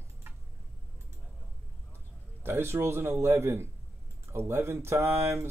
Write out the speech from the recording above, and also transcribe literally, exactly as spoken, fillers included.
Dice rolls an eleven. eleven times.